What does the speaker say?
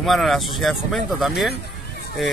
Sumaron a la sociedad de fomento también.